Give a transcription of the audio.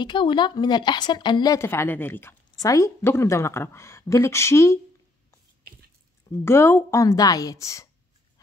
ولا من الأحسن أن لا تفعل ذلك. صحيح، دوك نبداو نقرأ. قال لك she go on diet.